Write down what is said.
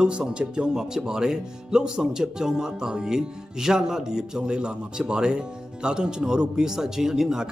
လုပ်ဆောင်ချက်ပြောင်းမှာဖြစ်ပါတယ်။လုပ်ဆောင်ချက်ပြောင်းမှသာရင်ရလဒ်တွေပြောင်းလဲလာမှာဖြစ်ပါတယ်။ဒါကြောင့်ကျွန်တော်တို့ပေးဆပ်ခြင်းအနစ်နာ